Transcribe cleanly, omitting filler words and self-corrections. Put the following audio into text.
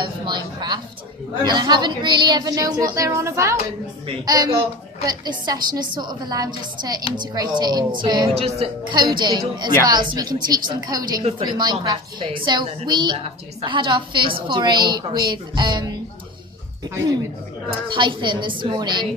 Minecraft, and I haven't really ever known what they're on about. But this session has sort of allowed us to integrate it into coding as well, so we can teach them coding through Minecraft. So we had our first foray with Python this morning.